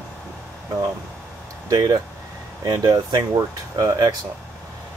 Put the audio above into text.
data, and the thing worked excellent.